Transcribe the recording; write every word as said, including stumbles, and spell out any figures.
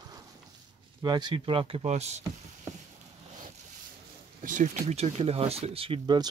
Back seat पर आपके पास safety feature के लिहाज से सीट बेल्ट।